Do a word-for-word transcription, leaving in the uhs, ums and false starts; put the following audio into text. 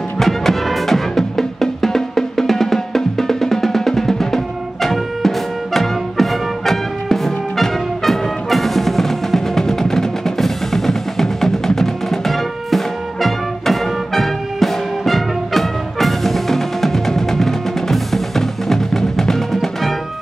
(no speech)